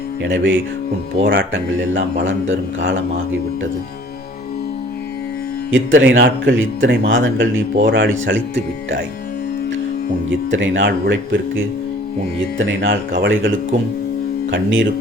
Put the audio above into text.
எனவே உன் போராட்டங்கள் எல்லாம் பலன் தரும் காலமாகிவிட்டது. இத்தனை நாட்கள், இத்தனை மாதங்கள் நீ போராடி சலித்து விட்டாய். உன் இத்தனை நாள் உழைப்பிற்கு, உன் இத்தனை நாள் கவலைகளுக்கும் கண்ணீருக்கும்.